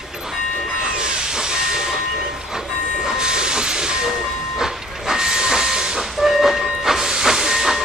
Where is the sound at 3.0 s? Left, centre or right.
Centre.